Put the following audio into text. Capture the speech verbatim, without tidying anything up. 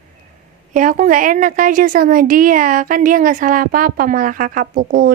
Ya aku nggak enak aja sama dia, kan dia nggak salah apa-apa malah kakak pukul.